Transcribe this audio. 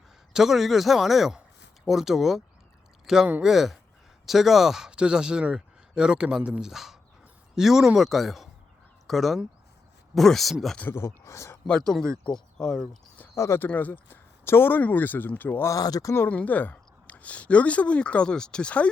저걸 이걸 사용 안 해요. 오른쪽은 그냥 왜 제가 제 자신을 애롭게 만듭니다. 이유는 뭘까요? 그런 모르겠습니다. 저도 말똥도 있고, 아이고 아까 좀 그래서 저 오름이 모르겠어요. 좀 저 큰 오름인데 여기서 보니까 저 사이.